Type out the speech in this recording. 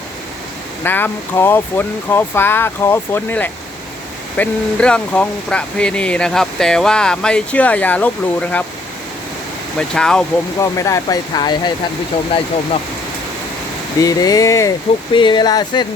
น้ำขอฝนขอฟ้าขอฝนนี่แหละ เป็นเรื่องของประเพณีนะครับ แต่ว่าไม่เชื่ออย่าลบหลู่นะครับ เมื่อเช้าผมก็ไม่ได้ไปถ่ายให้ท่านผู้ชมได้ชมเนาะ ดีดีทุกปีเวลาเส้น